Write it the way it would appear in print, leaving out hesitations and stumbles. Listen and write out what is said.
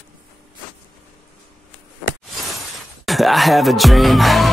I have a dream.